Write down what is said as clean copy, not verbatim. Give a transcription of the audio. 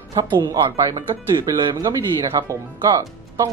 ถ้าปรุงอ่อนไปมันก็จืดไปเลยมันก็ไม่ดีนะครับผมก็ต้อง